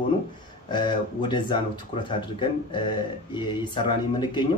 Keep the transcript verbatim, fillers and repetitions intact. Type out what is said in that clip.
ወደዛ ነው ትኩረት አድርገን የሰራን የምንገኘው።